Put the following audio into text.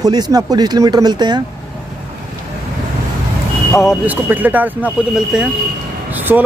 Full इसमें आपको digital meter मिलते हैं और जिसको पिछले टायर इसमें आपको जो मिलते हैं 16।